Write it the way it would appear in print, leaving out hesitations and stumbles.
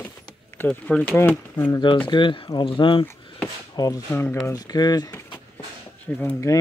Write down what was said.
That's pretty cool. Remember, God is good all the time. All the time, God is good. Keep on gaming.